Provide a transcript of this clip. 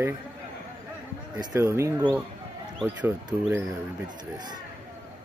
Este domingo 8 de octubre de 2023.